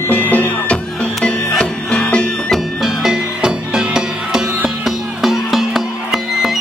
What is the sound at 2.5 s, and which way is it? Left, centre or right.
Music, centre.